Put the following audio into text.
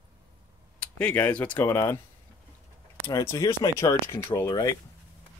Hey guys, what's going on? Alright, so here's my charge controller, right?